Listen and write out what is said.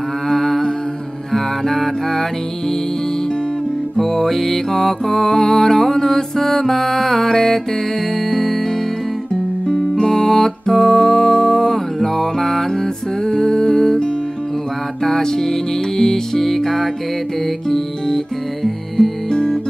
あなたに恋心盗まれて、もっとロマンス私に仕掛けてきて。